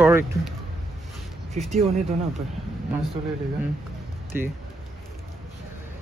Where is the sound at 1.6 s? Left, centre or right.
Right.